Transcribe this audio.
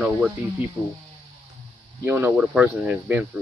Know what these people, you don't know what a person has been through.